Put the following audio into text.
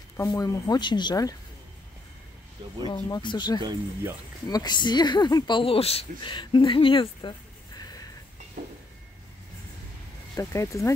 По-моему, очень жаль. О, Макс уже... Коньяк. Максим, положь на место. Так, а это, знаете,